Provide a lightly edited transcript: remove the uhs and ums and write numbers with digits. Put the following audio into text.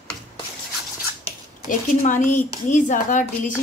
यकीन मानिए इतनी ज़्यादा डिलीशियस।